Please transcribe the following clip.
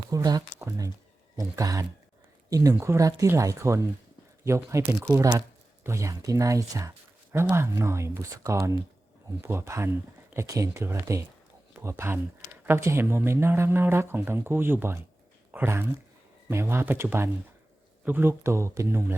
คู่รักคนในวงการ อีกหนึ่งคู่รักที่หลายคนยกให้เป็นคู่รักตัวอย่างที่น่าอิจฉาระหว่างหน่อยบุษกรวงศ์พัวพันธ์และเคนธีรเดชวงศ์พัวพันธ์เราจะเห็นโมเมนต์น่ารักน่ารักของทั้งคู่อยู่บ่อย ครั้ง แม้ว่าปัจจุบัน ลูกๆโตเป็นหนุ่ม